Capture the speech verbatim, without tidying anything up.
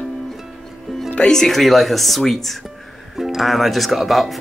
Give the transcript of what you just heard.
Basically like a sweet. And I just got about